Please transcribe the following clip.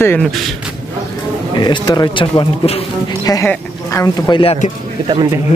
हेर्नु यस्तो रहेछ बसन्तपुर। हे आउनु त पहिले आएको थियो, यता पनि देख्नु।